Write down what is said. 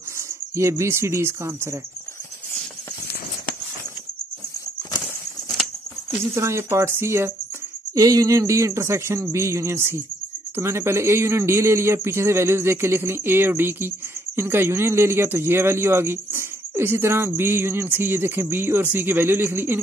ये B C D इसका answer है। इसी तरह ये पार्ट सी है, A union D intersection B union C। तो मैंने पहले A union D ले लिया, पीछे से वैल्यूज देख के लिख ली ए और डी की, इनका यूनियन ले लिया तो ये वैल्यू आ गई। इसी तरह B union C, ये देखें बी और सी की वैल्यू लिख ली, इन।